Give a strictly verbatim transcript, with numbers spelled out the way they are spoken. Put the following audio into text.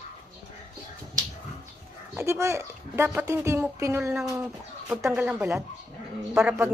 Ay, di ba dapat hindi mo pinul ng pagtanggal ng balat? Para pag